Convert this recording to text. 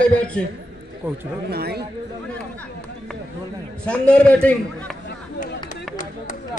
Bat से। शानदार batting.